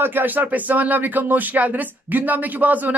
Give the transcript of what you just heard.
Arkadaşlar, PES Sevenler Birliği kanalına hoş geldiniz. Gündemdeki bazı önemli